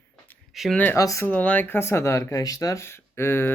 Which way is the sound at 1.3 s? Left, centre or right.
Left.